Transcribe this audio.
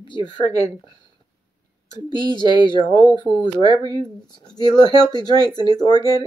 Your freaking BJ's, your Whole Foods, wherever you get little healthy drinks and it's organic.